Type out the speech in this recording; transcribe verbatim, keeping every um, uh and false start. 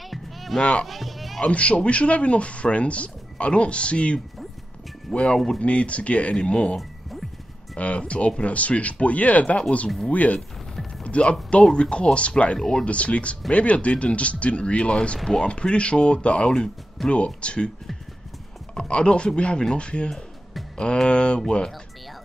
Now, I'm sure we should have enough friends. I don't see where I would need to get any more uh, to open that switch. But yeah, that was weird. I don't recall splatting all the sligs. Maybe I did and just didn't realize, but I'm pretty sure that I only blew up two. I don't think we have enough here. Uh, work.